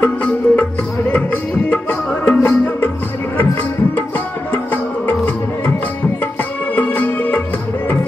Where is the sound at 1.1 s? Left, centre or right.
Left.